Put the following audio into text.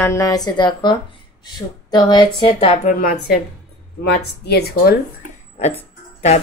রান্না হয়েছে দেখো, শুক্তো হয়েছে, তারপর মাছ দিয়ে ঝোল, আর।